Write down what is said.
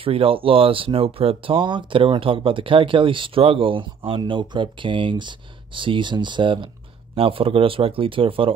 Street Outlaws No Prep Talk. Today we're going to talk about the Kye Kelley struggle on No Prep Kings Season 7. Now, photo goes directly to our photo.